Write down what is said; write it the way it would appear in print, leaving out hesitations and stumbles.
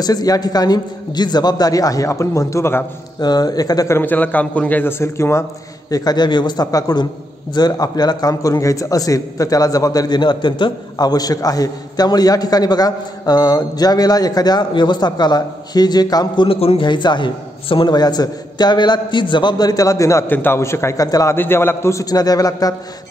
तसेच या ठिकाणी जी जबाबदारी आहे, आपण म्हणतो बघा, एखाद्या कर्मचाऱ्याला काम करून घ्यायचं असेल किंवा एखाद्या व्यवस्थापकाकडून जर आपल्याला काम करून घ्यायचं असेल तर त्याला जबाबदारी देणं अत्यंत आवश्यक आहे. त्यामुळे या ठिकाणी बघा, ज्या वेळेला एखाद्या व्यवस्थापकाला हे जे काम पूर्ण करून घ्यायचं आहे समन्वयाचं, त्यावेळेला ती जबाबदारी त्याला देणं अत्यंत आवश्यक आहे, कारण त्याला आदेश द्यावा लागतो, सूचना द्याव्या लागतात.